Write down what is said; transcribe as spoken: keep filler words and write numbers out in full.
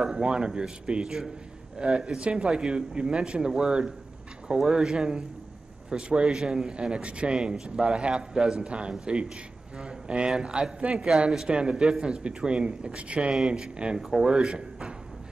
Part one of your speech. Sure. Uh, it seems like you, you mentioned the word coercion, persuasion, and exchange about a half dozen times each. Right. And I think I understand the difference between exchange and coercion.